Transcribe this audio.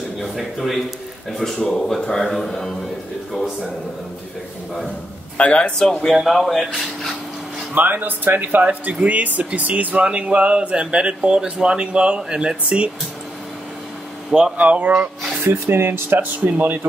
In your factory, and for sure over time it goes and defecting by. Hi guys, so we are now at minus 25 degrees, the PC is running well, the embedded board is running well, and let's see what our 15-inch touchscreen monitor